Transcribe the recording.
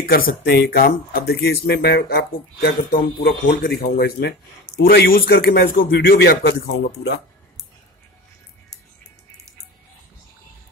कर सकते हैं ये काम। अब देखिए इसमें मैं आपको क्या करता हूँ, पूरा खोल के दिखाऊंगा, इसमें पूरा यूज करके मैं इसको वीडियो भी आपका दिखाऊंगा पूरा।